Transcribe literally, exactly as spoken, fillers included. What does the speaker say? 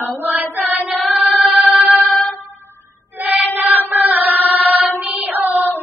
วจนะ และนะมา มิอง